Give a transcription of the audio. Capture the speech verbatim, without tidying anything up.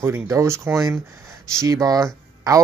Including Dogecoin, Shiba,